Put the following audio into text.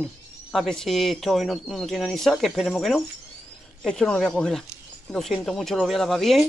A ver si esto hoy no tiene anisakis, esperemos que no. Esto no lo voy a congelar. Lo siento mucho, lo voy a lavar bien.